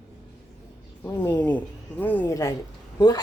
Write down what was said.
ไม่มีนี่ ไม่มีอะไร